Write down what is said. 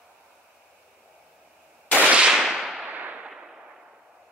(no speech)